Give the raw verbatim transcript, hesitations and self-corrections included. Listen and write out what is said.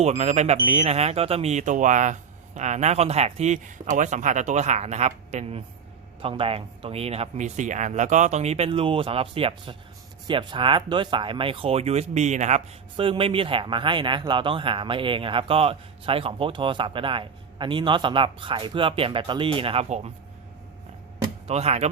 ดมันจะเป็นแบบนี้นะฮะ ก็จะมีตัว หน้า contact ที่เอาไว้สัมผัสกับตัวฐานนะครับ เป็น ทองแดงตรงนี้นะครับ มี สี่ อัน แล้วก็ตรงนี้เป็นรูสำหรับเสียบ เสียบชาร์จด้วยสาย micro USB นะครับ ซึ่งไม่มีแถมมาให้นะ เราต้องหามาเองนะครับ ก็ใช้ของพวกโทรศัพท์ก็ได้ อันนี้น็อตสำหรับไขเพื่อเปลี่ยนแบตเตอรี่นะครับผม ตัวฐานก็